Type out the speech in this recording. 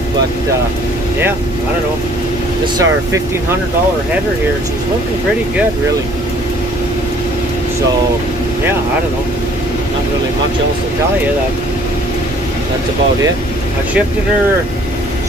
But yeah, I don't know. This is our $1,500 header here. She's looking pretty good, really. So yeah, I don't know. Not really much else to tell you. That's about it. I shifted her.